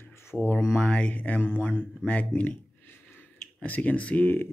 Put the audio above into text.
for my M1 Mac Mini. As you can see,